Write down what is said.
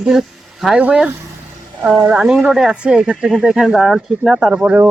হাইওয়ের রানিং রোডে আছে, এক্ষেত্রে কিন্তু এখানে দাঁড়ানো ঠিক না। তারপরেও।